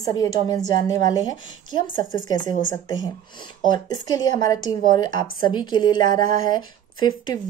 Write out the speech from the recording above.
सभी एटॉमियंस जानने वाले हैं कि हम सक्सेस कैसे हो सकते हैं। और इसके लिए हमारा टीम वॉरियर आप सभी के लिए ला रहा है 50।